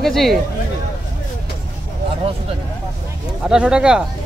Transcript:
KG? 1800 টাকা।